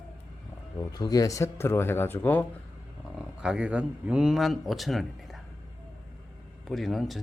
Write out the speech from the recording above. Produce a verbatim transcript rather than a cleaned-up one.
요 두 개 세트로 해가지고 어, 가격은 육만 오천 원입니다. 뿌리는 전